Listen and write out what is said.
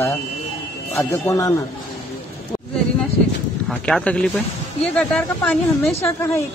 आगे कौन आना? जरीना शेख। हाँ, क्या तकलीफ है? ये गटार का पानी हमेशा का है।